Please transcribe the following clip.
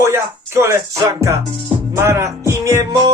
Moja koleżanka ma na imię.